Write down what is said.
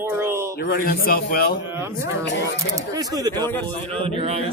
You're running on self-will? Yeah, I'm terrible. Basically the devil, you know, in your eyes.